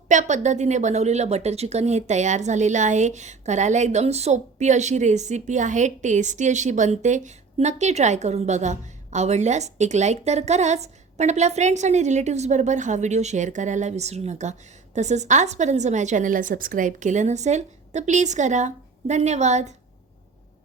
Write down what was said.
सोप्या पद्धतीने बनवलेलं बटर चिकन हे तयार झालेलं आहे. करायला एकदम सोपी अशी रेसिपी आहे, टेस्टी अशी बनते. नक्की ट्राय करून बघा. आवडल्यास एक लाईक तर कराच, पण आपल्या फ्रेंड्स आणि रिलेटिव्सबरोबर हा व्हिडिओ शेअर करायला विसरू नका. तसंच आजपर्यंत माझ्या चॅनलला सबस्क्राईब केलं नसेल तर प्लीज करा. धन्यवाद.